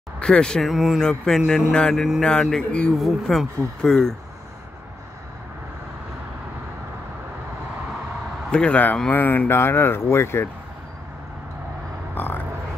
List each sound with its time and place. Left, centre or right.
0.2 s speech: centre
0.7 s speech: centre
3.0 s speech: centre
8.5 s speech: centre; by 10.5 s left
12.2 s a sound: left